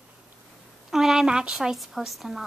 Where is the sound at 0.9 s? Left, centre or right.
Centre.